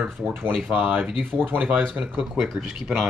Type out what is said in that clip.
425. You do 425, it's going to cook quicker. Just keep an eye